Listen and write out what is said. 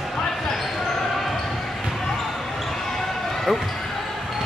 Oh.